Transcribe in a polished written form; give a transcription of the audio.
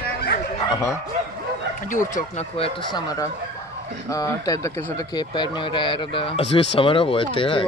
Aha. A Gyurcsóknak volt a szamara. A tedd a kezed a képernyőre, erre. Az ő szamara volt tényleg?